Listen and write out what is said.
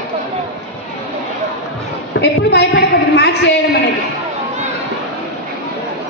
ఎప్పుడు భయపడకూడదు మ్యాథ్స్ చేయడం అనేది.